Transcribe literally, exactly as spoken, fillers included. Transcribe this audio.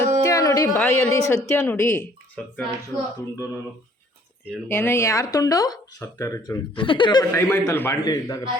ಸತ್ಯ ನುಡಿ, ಬಾಯಲ್ಲಿ ಸತ್ಯ ನುಡಿ. ಸತ್ಯ ತುಂಡು ನಾನು ಏನು? ಏನೋ, ಯಾರು ತುಂಡು? ಸತ್ಯ ಟೈಮ್ ಆಯ್ತಲ್ಲ, ಬಾಂಡ್ಲಿ ಇದ್ದಾಗ.